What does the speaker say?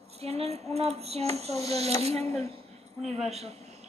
Tienen una opción sobre el origen del universo.